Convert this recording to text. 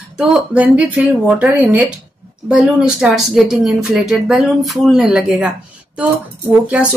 तो when we fill water in it, balloon starts getting inflated, balloon फूलने लगेगा। तो वो क्या